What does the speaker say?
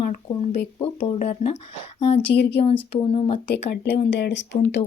ಮಾಡ್ಕೊಳ್ಬೇಕು ಪೌಡರ್ನ. ಜೀರಿಗೆ ಒಂದು ಸ್ಪೂನು ಮತ್ತು ಕಡಲೆ ಒಂದು 2 ಸ್ಪೂನ್.